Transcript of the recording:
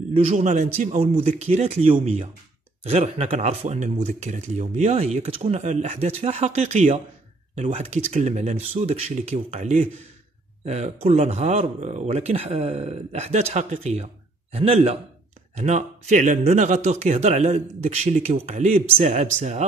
Le journal intime أو المذكرات اليومية. غير حنا كنعرفوا ان المذكرات اليومية هي كتكون الأحداث فيها حقيقية، الواحد كيتكلم على نفسه، داكشي اللي كيوقع ليه كل نهار، ولكن الأحداث حقيقية. هنا لا، هنا فعلا le narrateur كيهضر على داكشي اللي كيوقع ليه بساعة بساعة.